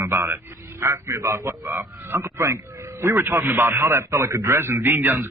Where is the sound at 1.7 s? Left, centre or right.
Right.